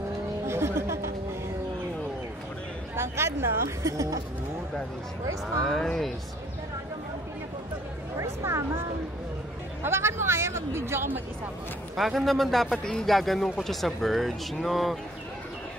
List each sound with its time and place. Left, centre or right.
0.5 s music: right
3.0 s speech: right
5.6 s speech: centre
8.2 s speech: right
9.8 s speech: right
12.0 s speech: centre